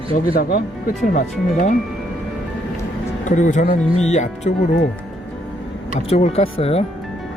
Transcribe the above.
여기다가 끝을 맞춥니다. 그리고 저는 이미 이 앞쪽을 깠어요.